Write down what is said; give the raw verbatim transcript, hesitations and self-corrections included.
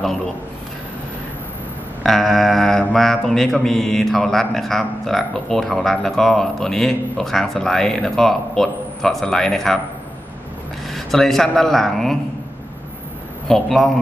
ลองดู มาตรงนี้ก็มีเทารัดนะครับสลักโลโก้เทารัดแล้วก็ตัวนี้ตัวค้างสไลด์แล้วก็ปลดถอดสไลด์นะครับ สไลชั่นด้านหลัง หกร่อง